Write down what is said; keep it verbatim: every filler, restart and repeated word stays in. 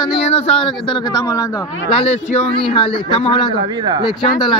La niña no sabe de lo que estamos hablando. La lección, hija, le estamos hablando. De la vida. Lección de la